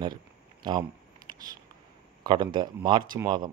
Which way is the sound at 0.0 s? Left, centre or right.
Centre.